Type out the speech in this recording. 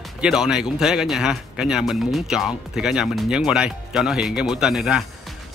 Chế độ này cũng thế cả nhà ha. Cả nhà mình muốn chọn thì cả nhà mình nhấn vào đây cho nó hiện cái mũi tên này ra.